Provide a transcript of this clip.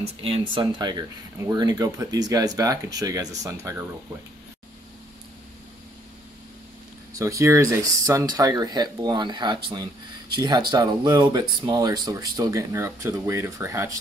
And SunTiger. And we're gonna go put these guys back and show you guys a SunTiger real quick. So here is a SunTiger Het Blonde hatchling. She hatched out a little bit smaller, so we're still getting her up to the weight of her hatchling.